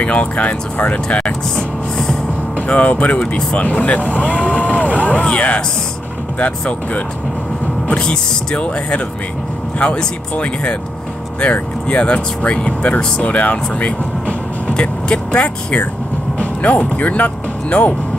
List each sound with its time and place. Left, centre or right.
0.0 s speech: left
2.7 s speech: left
4.4 s boat: left
6.4 s speech: left
7.9 s speech: centre